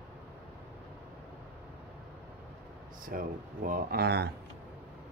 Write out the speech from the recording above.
So, well,